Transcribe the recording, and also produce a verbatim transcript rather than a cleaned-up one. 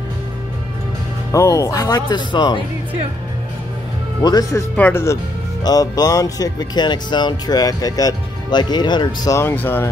Oh, I like this song. I do too. Well, this is part of the uh, Blonde Chick Mechanic soundtrack. I got like eight hundred songs on it.